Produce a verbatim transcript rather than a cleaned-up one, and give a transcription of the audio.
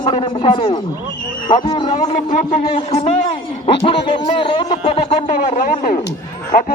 మూడు నిమిషాలు. పది రౌండ్లు పూర్తి చేసుకున్నాయి. ఇప్పుడు వెళ్ళే రౌండ్ పదకొండవ రౌండ్. పది.